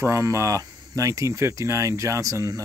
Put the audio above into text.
From 1959 Johnson